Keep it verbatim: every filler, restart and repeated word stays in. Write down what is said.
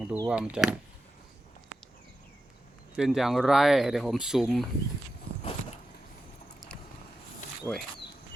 ดูว่ามันจะ เป็นอย่างไร เดี๋ยวผมซูม โอ้ย